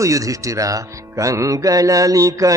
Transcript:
Yudhishthira. ಕಂಗಳಲಿ.